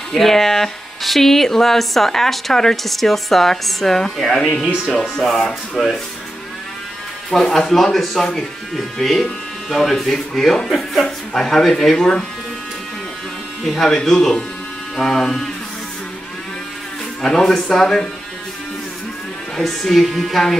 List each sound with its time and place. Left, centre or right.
0.1 s speech: centre
7.2 s speech: centre
13.7 s speech: centre
17.2 s speech: centre
19.5 s speech: centre